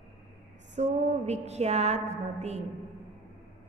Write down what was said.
સુવિખ્યાત હતી.